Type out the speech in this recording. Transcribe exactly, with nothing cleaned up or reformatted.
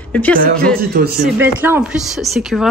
Le pire, c'est que ces bêtes-là, en plus, c'est que vraiment.